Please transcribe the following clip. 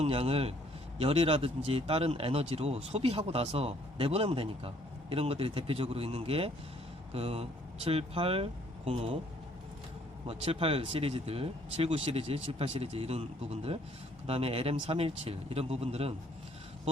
양을 열이라든지 다른 에너지로 소비하고 나서 내보내면 되니까, 이런 것들이 대표적으로 있는 게 그 7805, 뭐 78 시리즈들, 79 시리즈, 78 시리즈 이런 부분들, 그 다음에 LM317 이런 부분들은.